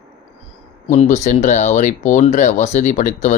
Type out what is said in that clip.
முன்பு சென்ற அவரை போன்ற வசதி படைத்தவர்.